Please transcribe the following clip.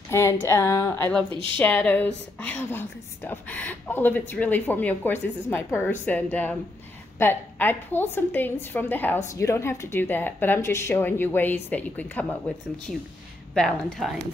And I love these shadows. I love all this stuff. All of it's really for me. Of course, this is my purse. And but I pulled some things from the house. You don't have to do that, but I'm just showing you ways that you can come up with some cute Valentine's.